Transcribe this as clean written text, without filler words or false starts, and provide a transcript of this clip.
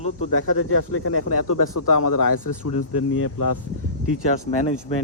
তো দেখা যায় যে আসলে এখানে এখন এত ব্যস্ততা আমাদের আইএসের স্টুডেন্টসদের নিয়ে, plus teachers, management.